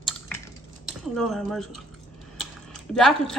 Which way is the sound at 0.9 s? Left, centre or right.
Centre.